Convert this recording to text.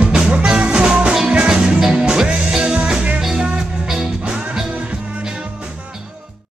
My soul will catch you. Wait till I get back.